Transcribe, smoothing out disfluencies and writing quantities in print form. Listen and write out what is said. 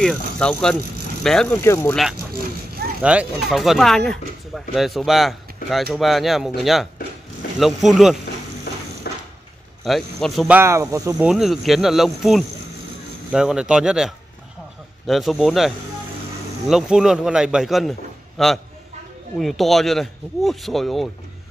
6 cân. Bé hơn con kia một lạng. Đấy, con 6 cân. Số 3 nhá. Đây số 3, cái số 3 nhá mọi người nhá. Lông phun luôn. Đấy, con số 3 và con số 4 thì dự kiến là lông phun. Đây con này to nhất này. Đây số 4 này. Lông phun luôn, con này 7 cân này. À, ui to chưa này. Ui trời ơi.